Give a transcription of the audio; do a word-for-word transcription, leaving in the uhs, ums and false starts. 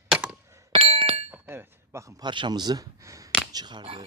Evet, bakın parçamızı çıkardık.